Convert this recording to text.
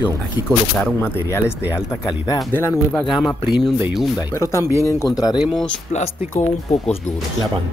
Aquí colocaron materiales de alta calidad de la nueva gama premium de Hyundai, pero también encontraremos plástico un poco duro. La pantalla